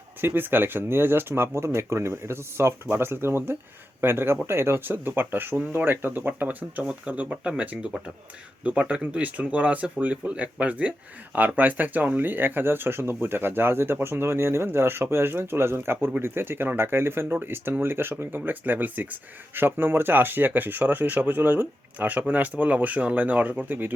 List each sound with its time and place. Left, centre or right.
0.2 s speech: right